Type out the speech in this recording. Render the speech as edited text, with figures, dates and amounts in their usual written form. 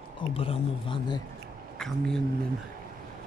Obramowane kamiennym.